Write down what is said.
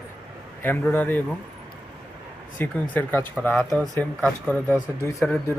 Embroidery এবং সিকোয়েন্সের কাজ করা, হাতেও সেম কাজ করে দেওয়া আছে। দুই সাইডের দুই।